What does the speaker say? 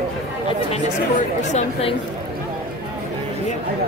A tennis court or something.